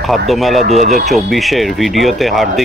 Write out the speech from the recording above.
খাদ্য মেলা 2024-এর ভিডিওতে হার্দিক।